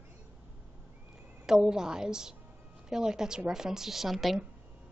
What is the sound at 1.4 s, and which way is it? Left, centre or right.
A woman's voice, centre.